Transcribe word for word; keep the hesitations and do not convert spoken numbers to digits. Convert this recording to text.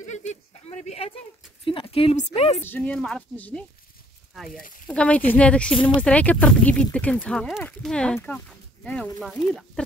فين كاين البسباس؟ الجنيان ما عرفت نجني. هاي كاع ما يتجنى داكشي بالموس، راه كطرطقي بيدك انت. ياك هكا. آه والله الا.